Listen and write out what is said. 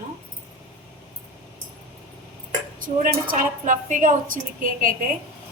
చూడండి, చాలా ఫ్లఫీగా వచ్చింది కేక్ అయితే.